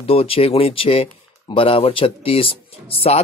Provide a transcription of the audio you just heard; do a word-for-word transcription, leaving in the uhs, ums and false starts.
दो, छः गुणित छः बराबर छत्तीस, सात।